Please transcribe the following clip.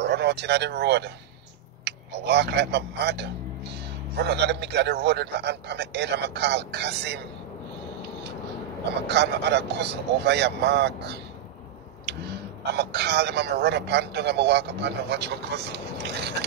Run out inna the road. I walk like my mad. Run out in the middle of the road with my hand on my head and I call Kazim. I'ma call my other cousin over here, Mark. I'ma call him, I'ma run up and down, I'ma walk up and down, watch my cousin.